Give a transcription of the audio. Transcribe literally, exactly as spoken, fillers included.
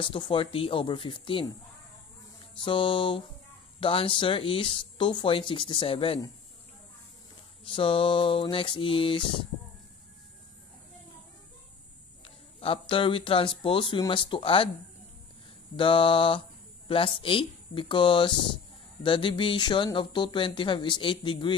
To forty over fifteen. So the answer is two point six seven. So next is, after we transpose, we must to add the plus eight because the deviation of two twenty-five is eight degrees.